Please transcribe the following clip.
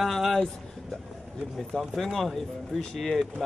Give me something, I appreciate.